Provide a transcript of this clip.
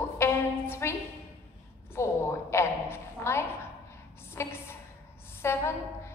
And 3, 4, and 5, 6, 7.